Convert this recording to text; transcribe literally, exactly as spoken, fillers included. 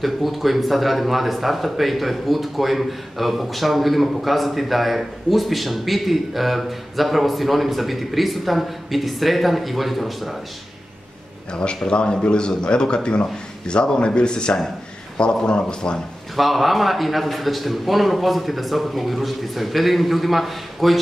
To je put kojim sad radim mlade startupe i to je put kojim uh, pokušavam ljudima pokazati da je uspješan biti uh, zapravo sinonim za biti prisutan, biti sretan i voljeti ono što radiš. Evo, vaše predavanje je bilo izuzetno edukativno i zabavno i bili ste sjajni. Hvala puno na gostovanju. Hvala vama i nadam se da ćete me ponovno pozvati da se opet mogu družiti s ovim predivnim ljudima koji